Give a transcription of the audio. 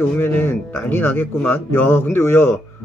오면은 난리 나겠구만. 야, 근데 야.